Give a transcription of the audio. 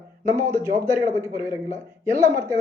ನಮ್ಮ ಒಂದು ಜವಾಬ್ದಾರಿಗಳ ಬಗ್ಗೆ ಪರಿವಿರಂಗಿಲ್ಲ, ಎಲ್ಲ ಮರ್ತು.